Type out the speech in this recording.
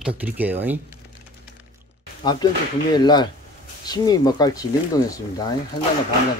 부탁드릴게요. 앞전주 금요일날 신미 먹갈치 냉동했습니다. 한 단에 반 단.